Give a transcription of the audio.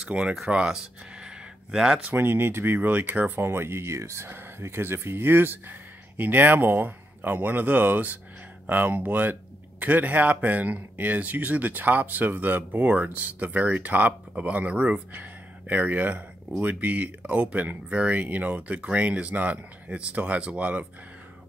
Going across. That's when you need to be really careful on what you use, because if you use enamel on one of those, what could happen is usually the tops of the boards, the very top of on the roof area, would be open, very, you know, the grain is not, it still has a lot of